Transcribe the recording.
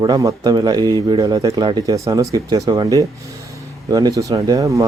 కూడా మొత్తం ఇలా ఈ వీడియోలో అయితే క్లారిటీ చేస్తాను, స్కిప్ చేసుకోకండి. ఇవన్నీ చూస్తున్నారంటే.